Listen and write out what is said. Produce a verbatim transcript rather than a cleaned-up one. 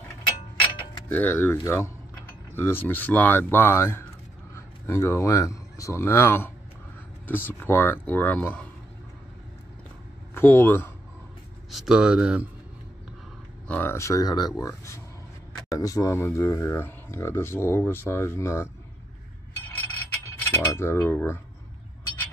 Yeah, there we go. And let me slide by and go in. So now, this is the part where I'm gonna pull the stud in. All right, I'll show you how that works. All right, this is what I'm gonna do here. I got this little oversized nut. Slide that over.